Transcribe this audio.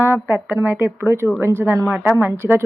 పెత్తనం అయితే ఎప్పుడూ చూపించదనమాట. మంచిగా.